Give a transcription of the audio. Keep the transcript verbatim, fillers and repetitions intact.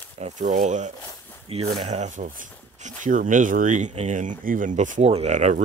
After all that year and a half of pure misery, and even before that, I